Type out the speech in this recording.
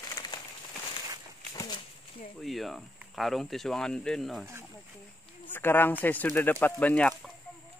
Oh iya, karung ti suangan din, oh. Sekarang saya sudah dapat banyak.